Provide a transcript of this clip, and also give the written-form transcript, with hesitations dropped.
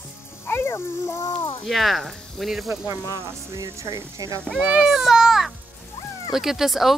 And moss. Yeah, we need to put more moss. We need to change out the moss. Look at this oak.